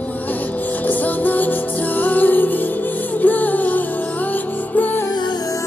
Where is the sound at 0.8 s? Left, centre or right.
Left.